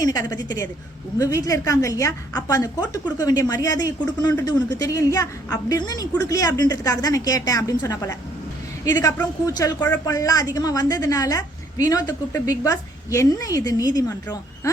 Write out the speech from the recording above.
எனக்கு அதை பற்றி தெரியாது. உங்கள் வீட்டில் இருக்காங்க இல்லையா, அப்போ அந்த கோர்ட்டு கொடுக்க வேண்டிய மரியாதையை கொடுக்கணுன்றது உனக்கு தெரியும் இல்லையா? அப்படி இருந்து நீ கொடுக்கலையா அப்படின்றதுக்காக தான் நான் கேட்டேன் அப்படின்னு சொன்ன போல. இதுக்கப்புறம் கூச்சல் குழப்பம்லாம் அதிகமாக வந்ததுனால வினோத்தை கூப்பிட்டு பிக் பாஸ், என்ன இது நீதிமன்றம்?